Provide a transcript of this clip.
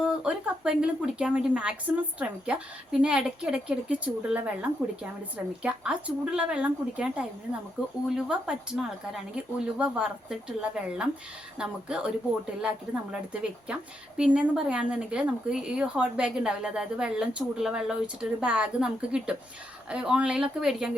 ഒരു കപ്പെങ്കിലും കുടിക്കാൻ വേണ്ടി മാക്സിമം ശ്രമിക്കുക. പിന്നെ ഇടയ്ക്ക് ഇടയ്ക്ക് ഇടയ്ക്ക് ചൂടുള്ള വെള്ളം കുടിക്കാൻ വേണ്ടി ശ്രമിക്കുക. ആ ചൂടുള്ള വെള്ളം കുടിക്കാൻ ടൈമിൽ നമുക്ക് ഉലുവ പറ്റുന്ന ആൾക്കാരാണെങ്കിൽ ഉലുവ വറുത്തിട്ടുള്ള വെള്ളം നമുക്ക് ഒരു ബോട്ടിലാക്കിയിട്ട് നമ്മളടുത്ത് വെക്കാം. പിന്നെന്ന് പറയുകയാണെന്നുണ്ടെങ്കിൽ നമുക്ക് ഈ ഹോട്ട് ബാഗ് ഉണ്ടാവില്ല, അതായത് വെള്ളം ചൂടുള്ള വെള്ളം ഒഴിച്ചിട്ടൊരു ബാഗ് നമുക്ക് കിട്ടും, ഓൺലൈനിലൊക്കെ മേടിക്കാൻ.